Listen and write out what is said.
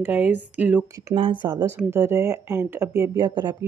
Guys look कितना ज़्यादा सुंदर है। एंड अभी अभी अगर आपकी।